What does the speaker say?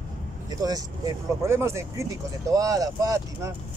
Y entonces, los problemas de críticos de Toada, Fátima,